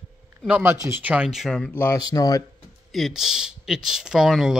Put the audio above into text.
Not much has changed from last night. It's finally.